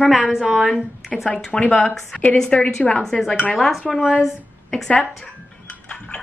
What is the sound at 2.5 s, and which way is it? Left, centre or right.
Speech, left.